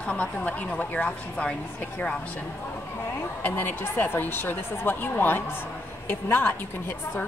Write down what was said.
Come up and let you know what your options are, and you pick your option. Okay. And then it just says, are you sure this is what you want? If not, you can hit search.